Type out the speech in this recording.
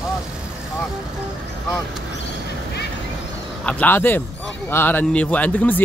عبد العظيم، راه ال niveau عندك مزيان.